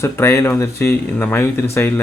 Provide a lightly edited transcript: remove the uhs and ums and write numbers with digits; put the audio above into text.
Trial வந்துருச்சு. இந்த மைவி 3 சைடில்.